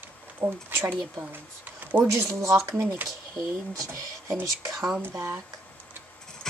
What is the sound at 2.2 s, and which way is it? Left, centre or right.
Speech, right.